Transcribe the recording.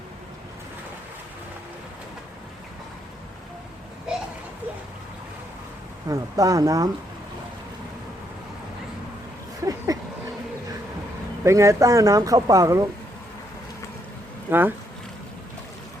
ต้าน้ำ เป็นไงต้าน้ำเข้าปากลูก นะ